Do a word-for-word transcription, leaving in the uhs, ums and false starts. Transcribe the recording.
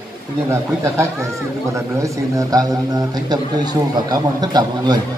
Cũng như là quý cha khách, xin một lần nữa xin tạ ơn Thánh Tâm Chúa Giêsu và cảm ơn tất cả mọi người.